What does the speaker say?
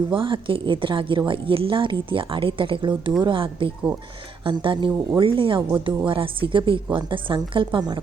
ವಿವಾಹಕ್ಕೆ ಎದುರಾಗಿರುವ ಎಲ್ಲ ರೀತಿಯ ಅಡೆತಡೆಗಳು ದೂರ ಆಗಬೇಕು ಅಂತ, ನೀವು ಒಳ್ಳೆಯ ವಧುವರ ಸಿಗಬೇಕು ಅಂತ ಸಂಕಲ್ಪ.